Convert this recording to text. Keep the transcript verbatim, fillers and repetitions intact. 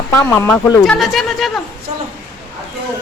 পা মাম্মা কোলে উঠবে। চলো চলো চলো। চলো।